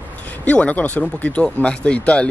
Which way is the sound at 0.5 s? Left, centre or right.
Centre.